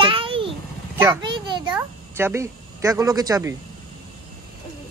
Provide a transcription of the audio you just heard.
क्या? चाबी दे दो। चाबी? क्या बोलोगे चाबी?